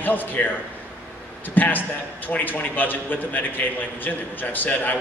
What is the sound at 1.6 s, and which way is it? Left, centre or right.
A man's voice, left.